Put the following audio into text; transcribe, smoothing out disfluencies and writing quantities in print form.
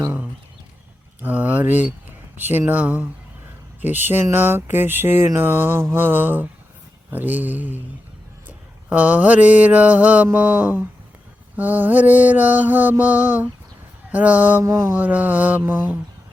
Hare Krishna Krishna Krishna Hare Hare Ram Hare Ram Ram Ram.